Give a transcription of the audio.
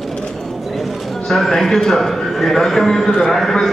Sir, thank you, sir. We welcome you to the Rank.